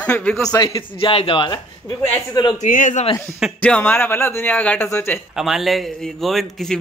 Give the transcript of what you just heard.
बिल्कुल सही जायज सवाल है, बिल्कुल ऐसे तो लोग चाहिए इस समय जो हमारा भला दुनिया का घाटा सोचे। अब मान ले गोविंद किसी।